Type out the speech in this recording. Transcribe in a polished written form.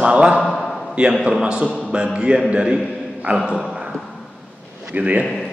Basmalah yang termasuk bagian dari Al-Quran. Gitu ya.